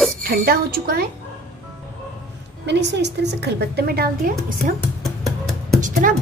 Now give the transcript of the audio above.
ठंडा हो चुका है। मैंने इसे इस तरह से खलबत्ते में डाल दिया। इसे हम जितना